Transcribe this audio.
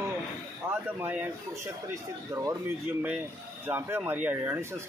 आज हम आए हैं कुरुक्षेत्र स्थित धरोहर म्यूजियम में, जहाँ पे हमारी हरियाणवी संस्कृति।